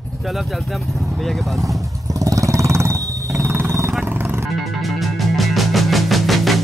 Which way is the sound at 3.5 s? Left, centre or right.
Right.